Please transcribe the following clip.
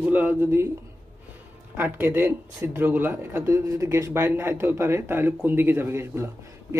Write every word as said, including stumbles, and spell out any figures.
যদি আটকে দেন ছিদ্রগুলা, এখান থেকে যদি গ্যাস বাইরে না হতে পারে তাহলে কোন দিকে যাবে গ্যাসগুলা?